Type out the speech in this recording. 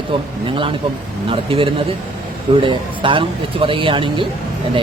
ഞങ്ങളാണിപ്പം നടത്തി വരുന്നത്. ഇവിടെ സ്ഥാനം വെച്ച് പറയുകയാണെങ്കിൽ എന്റെ